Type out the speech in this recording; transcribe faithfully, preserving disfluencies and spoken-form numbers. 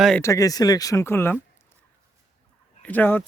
এটাকে সিলেকশন করলাম। এটা হচ্ছে।